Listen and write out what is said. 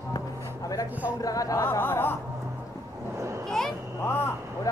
A veure qui fa un regat a la càmera. Què? Va!